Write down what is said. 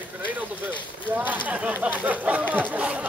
Ik ben één al te veel. Ja.